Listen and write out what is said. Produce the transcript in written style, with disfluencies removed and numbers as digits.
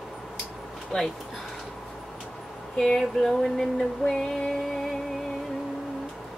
Like, hair blowing in the wind.